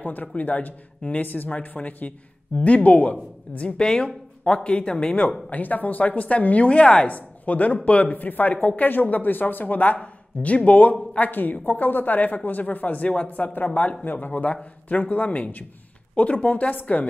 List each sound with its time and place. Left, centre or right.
0.0 s a man's voice: left
3.8 s speech: left
5.5 s a woman's voice: left